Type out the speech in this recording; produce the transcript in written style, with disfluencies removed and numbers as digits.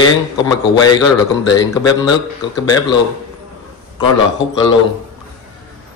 Có microwave, có lò cơm điện, có bếp nước, có cái bếp luôn, có lò hút cả luôn.